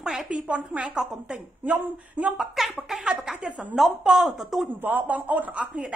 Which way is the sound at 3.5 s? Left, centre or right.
Right.